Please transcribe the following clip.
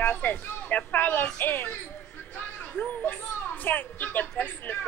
Said the problem is you can't be the best in the